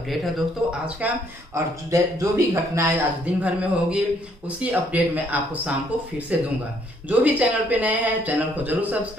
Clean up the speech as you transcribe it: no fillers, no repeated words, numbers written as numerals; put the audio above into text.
Update है दोस्तों आज का, और जो भी घटनाएं आज दिन भर में होगी उसकी अपडेट मैं आपको शाम को फिर से दूंगा। जो भी चैनल पे नए हैं चैनल को जरूर सब्सक्राइब।